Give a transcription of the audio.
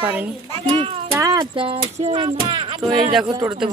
পারেনি। তো এই দেখো টোটোতে।